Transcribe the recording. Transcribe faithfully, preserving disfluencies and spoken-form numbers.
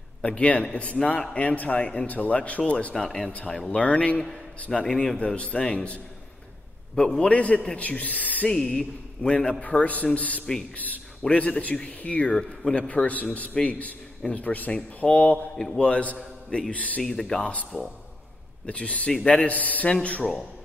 Again, it's not anti-intellectual, it's not anti-learning, it's not any of those things. But what is it that you see when a person speaks? What is it that you hear when a person speaks? And for Saint Paul, it was that you see the gospel. That you see, that is central.